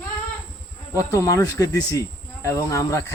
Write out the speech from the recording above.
কত মানুষকে দিছি এবং আমরা।